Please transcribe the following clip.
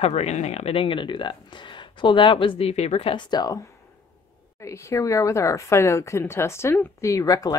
Covering anything up. It ain't gonna do that. So that was the Faber-Castell. Right, here we are with our final contestant, the